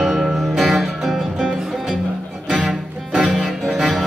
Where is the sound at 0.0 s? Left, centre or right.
Centre.